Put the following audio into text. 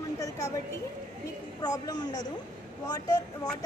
ఉంటుంది కాబట్టి మీకు ప్రాబ్లం ఉండదు. వాటర్.